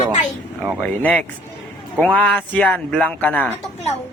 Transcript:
Patay. Okay, next. Kung ahas yan, blank ka na. Natuklaw.